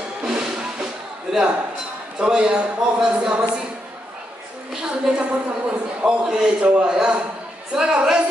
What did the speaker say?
Udah, coba ya, mau versi apa sih? Sudah campur-campur. Oke, coba ya. Silakan, Resi.